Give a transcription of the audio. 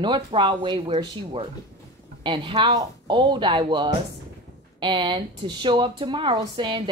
North Broadway where she worked, and how old I was, and to show up tomorrow saying